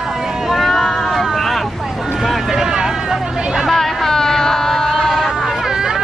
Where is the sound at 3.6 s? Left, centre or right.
Centre.